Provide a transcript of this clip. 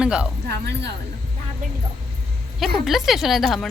गाव. धामणगावला. हे कुठलं स्टेशन आहे? धामण.